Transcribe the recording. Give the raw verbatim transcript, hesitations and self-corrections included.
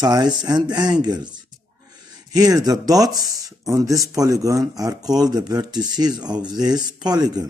Sides and angles. Here the dots on this polygon are called the vertices of this polygon.